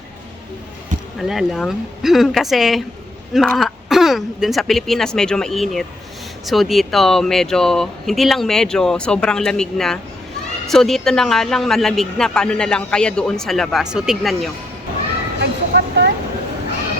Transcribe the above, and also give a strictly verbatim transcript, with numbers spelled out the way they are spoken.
Wala lang. Kasi ma dun sa Pilipinas medyo mainit. So dito medyo, hindi lang medyo, sobrang lamig na. So dito na nga lang malamig na, paano na lang kaya doon sa labas? So tignan nyo. Nagsukat ka?